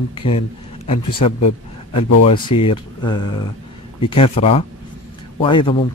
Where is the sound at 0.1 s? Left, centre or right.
Centre.